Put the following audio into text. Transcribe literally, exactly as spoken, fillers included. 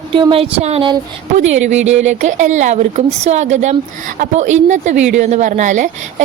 To my channel. പുതിയൊരു വീഡിയോയിലേക്ക് എല്ലാവർക്കും സ്വാഗതം. അപ്പോൾ ഇന്നത്തെ വീഡിയോ എന്ന് പറഞ്ഞാൽ